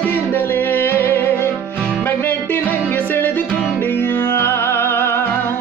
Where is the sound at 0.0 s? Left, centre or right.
Left.